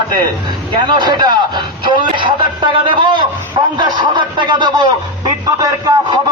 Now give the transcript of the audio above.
কেন সেটা 40,000 টাকা দেব, 50,000 টাকা দেব, বিদ্যুতের কাজ হবে।